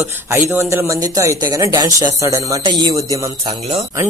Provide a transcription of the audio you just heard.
500 మందితో అయితే గన డాన్స్ చేస్తాడనమాట ఈ ఉద్యమం సాంగ్ లో. అండ్.